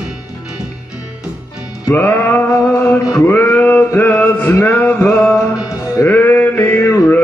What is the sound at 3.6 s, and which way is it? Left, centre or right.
Male singing, left.